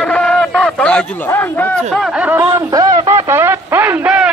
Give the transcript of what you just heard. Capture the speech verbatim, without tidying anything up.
তাইজুল হচ্ছে।